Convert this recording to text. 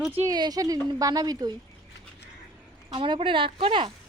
লুচি এসে বানাবি তুই, আমার উপরে রাগ করা।